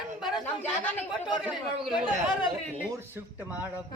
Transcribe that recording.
ಊರ್ ಶಿಫ್ಟ್ ಮಾಡೋ.